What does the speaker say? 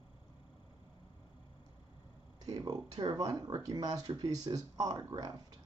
Teuvo Teravainen, rookie masterpieces autographed.